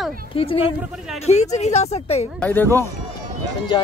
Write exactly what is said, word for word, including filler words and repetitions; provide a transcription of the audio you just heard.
खींच नहीं खींच नहीं जा सकते। भाई देखो।